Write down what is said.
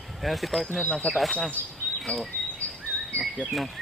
Kaya si partner nasa taas na. Oo. Akyat na.